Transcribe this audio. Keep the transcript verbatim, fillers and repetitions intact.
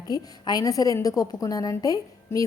అయినా సరే ఎందుకు ఒప్పుకున్నానంటే మీ.